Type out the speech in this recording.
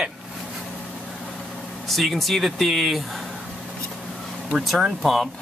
So you can see that the return pump